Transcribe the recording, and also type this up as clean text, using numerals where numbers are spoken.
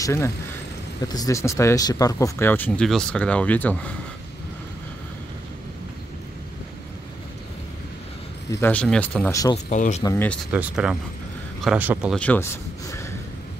Машины. Это здесь настоящая парковка. Я очень удивился, когда увидел. И даже место нашел в положенном месте. То есть прям хорошо получилось.